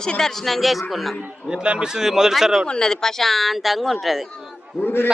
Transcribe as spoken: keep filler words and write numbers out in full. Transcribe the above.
దర్శనం చేసుకున్నాం. ఎట్లా అనిపిస్తుంది మొదటిసారి రావడం? మంచిగా ఉన్నది, ప్రశాంతంగా ఉంటది.